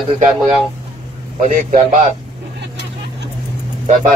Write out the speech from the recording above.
คือการเมือง วันนี้การบ้าน